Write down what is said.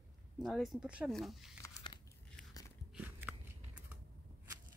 No ale jest mi potrzebna.